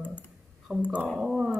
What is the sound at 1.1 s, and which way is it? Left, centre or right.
Speech, centre.